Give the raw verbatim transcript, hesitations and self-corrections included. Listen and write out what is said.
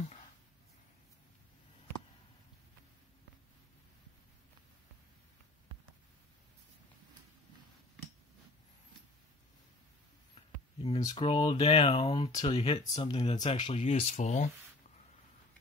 You can scroll down till you hit something that's actually useful.